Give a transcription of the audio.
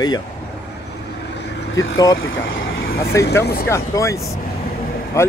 Aí, ó. Que top, cara. Aceitamos cartões. Olha.